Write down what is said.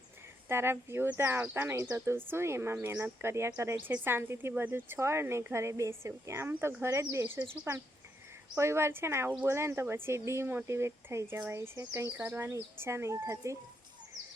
તારા વ્યૂ તો આવતા નહીં તો તું શું એમાં મહેનત કર્યા કરે છે? શાંતિથી બધું છોડ ને ઘરે બેસ્યું કે. આમ તો ઘરે જ બેસું છું, પણ કોઈ વાર છે ને આવું બોલે ને તો પછી ડીમોટિવેટ થઈ જવાય છે, કંઈ કરવાની ઈચ્છા નહીં થતી.